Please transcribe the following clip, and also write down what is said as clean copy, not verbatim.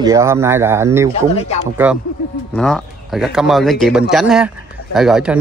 Giờ hôm nay là anh Niêu cúng ăn cơm. Đó, rất cảm ơn cái chị Bình Chánh ha, đã gửi cho.